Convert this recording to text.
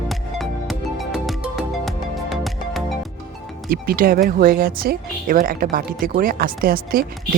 ইপ্পিটা এবার হয়ে গেছে। এবার একটা বাটিতে করে আস্তে আস্তে।